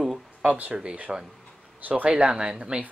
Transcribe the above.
Through observation. So, kailangan may